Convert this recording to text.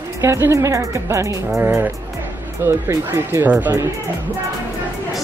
Captain America bunny. All right. They look pretty cute too. Perfect. Bunny.